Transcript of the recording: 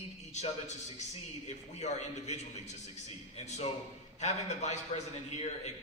Each other to succeed if we are individually to succeed. And so having the vice president here.